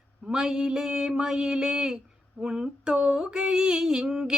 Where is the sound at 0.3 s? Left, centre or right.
Centre.